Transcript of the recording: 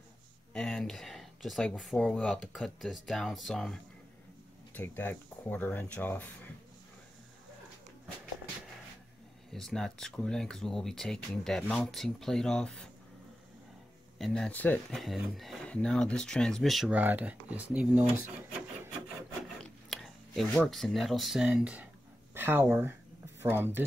And just like before, we'll have to cut this down some. Take that quarter inch off. It's not screwed in because we will be taking that mounting plate off. And that's it. And now this transmission rod is, even though it works, and that'll send power from this.